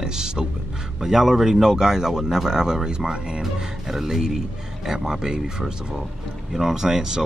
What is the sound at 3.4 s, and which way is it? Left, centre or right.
A man's voice, centre.